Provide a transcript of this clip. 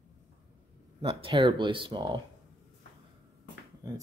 Not terribly small.